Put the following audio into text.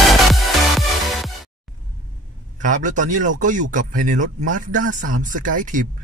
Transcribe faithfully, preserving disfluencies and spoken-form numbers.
ครับ แล้วตอนนี้เราก็อยู่กับภายในรถ Mazda สาม Skyactiv.